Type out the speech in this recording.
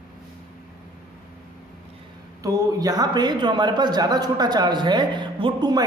तो यहाँ पे जो हमारे पास ज़्यादा छोटा चार्ज है वो 2।